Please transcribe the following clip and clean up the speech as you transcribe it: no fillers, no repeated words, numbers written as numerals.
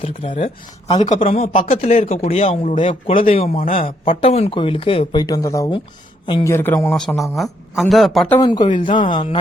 இருக்கிறாரு. அதுக்கப்புறமா பக்கத்திலே இருக்கக்கூடிய அவங்களுடைய குலதெய்வமான பட்டவன் கோவிலுக்கு போயிட்டு வந்ததாகவும் இங்கே இருக்கிறவங்களாம் சொன்னாங்க. அந்த பட்டவன் கோவில் தான்.